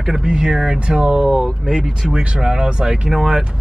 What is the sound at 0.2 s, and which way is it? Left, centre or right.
Speech, right.